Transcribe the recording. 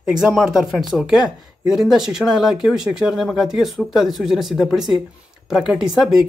Exam ಮಾಡ್ತಾರೆ friends. Okay, ಇದರಿಂದ ಶಿಕ್ಷಣ ಇಲಾಖೆಯು ಶಿಕ್ಷಕರ ನೇಮಕಾತಿಗೆ ಸೂಕ್ತ ಅಧಿಸೂಚನೆ ಸಿದ್ಧಪಡಿಸಿ ಪ್ರಕಟಿಸಬೇಕು.